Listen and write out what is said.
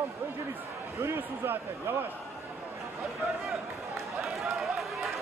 Önce biz. Görüyorsun zaten. Yavaş.